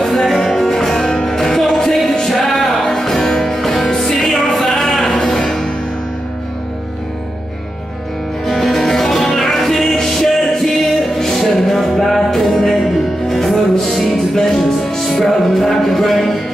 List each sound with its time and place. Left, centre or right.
0.0 s music: centre
5.2 s music: centre
8.5 s music: centre